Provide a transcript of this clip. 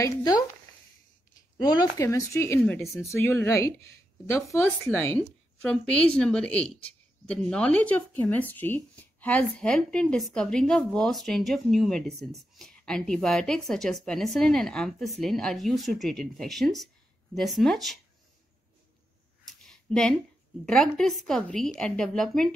The role of chemistry in medicine. So you'll write the first line from page number 8. The knowledge of chemistry has helped in discovering a vast range of new medicines. Antibiotics such as penicillin and ampicillin are used to treat infections. This much. Then drug discovery and development